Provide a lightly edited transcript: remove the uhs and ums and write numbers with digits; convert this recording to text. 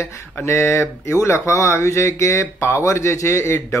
અને એવું લખવામાં આવ્યું છે કે પાવર જે છે એ.